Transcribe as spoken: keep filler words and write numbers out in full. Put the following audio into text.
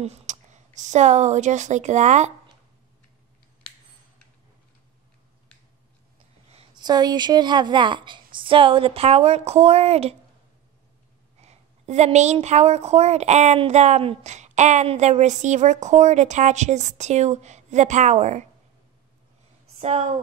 So just like that. So you should have that. So the power cord, the main power cord, and the, um, and the receiver cord attaches to the power. So.